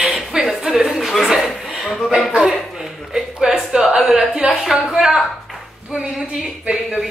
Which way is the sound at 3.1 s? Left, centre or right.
Centre.